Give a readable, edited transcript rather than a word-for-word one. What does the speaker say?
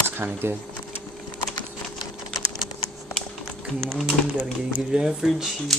It's kind of good. Come on, gotta get a good average here.